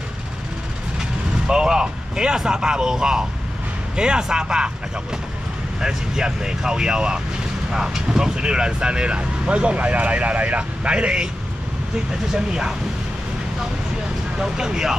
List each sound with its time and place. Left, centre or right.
1.5 s speech: centre
5.8 s speech: centre
14.4 s speech: centre